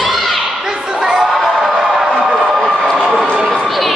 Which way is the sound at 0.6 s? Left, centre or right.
Right.